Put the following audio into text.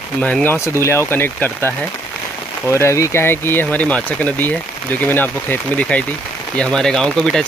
महनगांव से धुलिया को कनेक्ट करता है। और अभी क्या है कि ये हमारी माचक नदी है जो कि मैंने आपको खेत में दिखाई थी। ये हमारे गांव को भी टच